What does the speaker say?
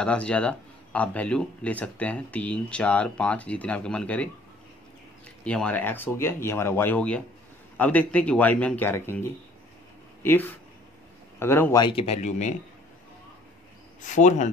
ज़्यादा से ज़्यादा आप वैल्यू ले सकते हैं, 3, 4, 5, जितने आपके मन करे। ये हमारा x हो गया, ये हमारा y हो गया। अब देखते हैं कि y में हम क्या रखेंगे। इफ़ अगर हम y के वैल्यू में 400।